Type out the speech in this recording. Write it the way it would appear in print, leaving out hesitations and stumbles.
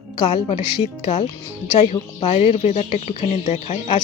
কাল মানে শীতকাল। যাই হোক, বাইরের ওয়েদারটা একটুখানি দেখায়। আজ।